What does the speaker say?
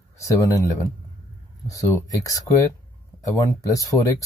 7 and 11. So x square, I want plus 4x.